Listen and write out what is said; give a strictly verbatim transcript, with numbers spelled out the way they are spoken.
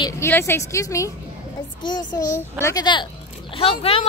Eli, say excuse me. Excuse me. Look at that. Help Grandma.